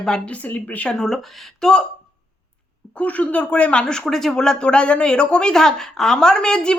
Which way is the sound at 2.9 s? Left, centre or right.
Left.